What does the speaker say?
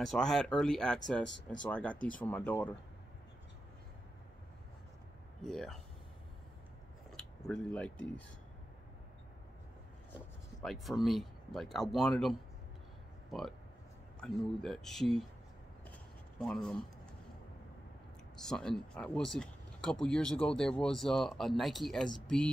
So I had early access, and so I got these for my daughter. Yeah, really like these. Like for me, like I wanted them, but I knew that she wanted them. Something, was it a couple years ago, there was a Nike SB.